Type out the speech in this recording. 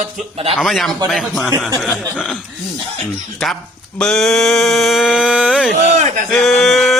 เอามายำ มา กับเบย เอ้